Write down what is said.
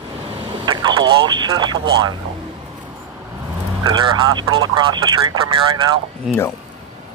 The closest one. Is there a hospital across the street from you right now? No.